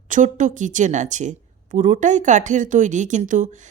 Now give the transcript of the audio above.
ছোট্ট কিচেন আছে, পুরোটাই কাঠের তৈরি, কিন্তু।